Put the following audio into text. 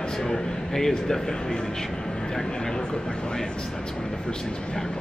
So pay is definitely an issue. When I work with my clients, that's one of the first things we tackle.